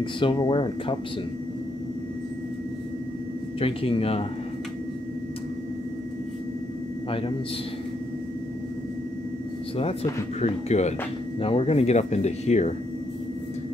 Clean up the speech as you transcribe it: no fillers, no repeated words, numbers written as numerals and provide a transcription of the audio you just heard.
Silverware and cups and drinking items. So that's looking pretty good. Now we're going to get up into here.